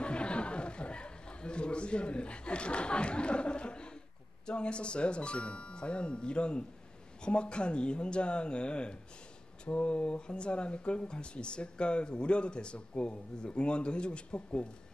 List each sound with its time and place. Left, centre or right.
0.0 s chatter: left
4.5 s speech: centre